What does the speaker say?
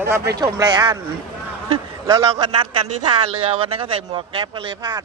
แล้วก็ไปชมไลอ้อน แล้วเราก็นัดกันที่ท่าเรือวันนั้นก็ใส่หมวกแก๊ปก็เลยพลาด